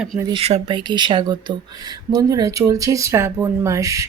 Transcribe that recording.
আপনাদের সবাইকে স্বাগত। বন্ধুরা, চলছে শ্রাবণ মাস।